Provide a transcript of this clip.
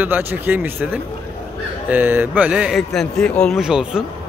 Daha çekeyim istedim. Böyle eklenti olmuş olsun.